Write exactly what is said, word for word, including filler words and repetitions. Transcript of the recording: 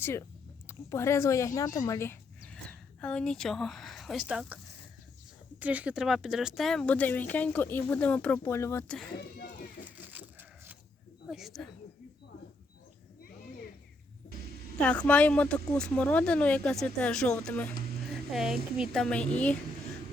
Погризли ягнята малі, але нічого. Ось так. Трішки трава підросте, буде м'якенько і будемо прополювати. Ось так. Так, маємо таку смородину, яка цвіте жовтими е, квітами, і